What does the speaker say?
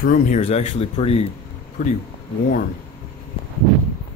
Room here is actually pretty warm.